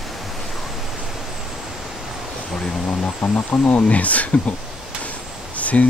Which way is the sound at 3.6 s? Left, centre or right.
Left.